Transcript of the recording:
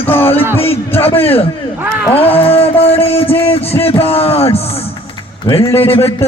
Call it big trouble. Oh, Money Departs. വെള്ളിടി വെട്ട്.